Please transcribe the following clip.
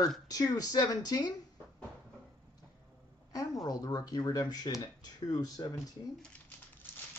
217. Emerald Rookie Redemption 217.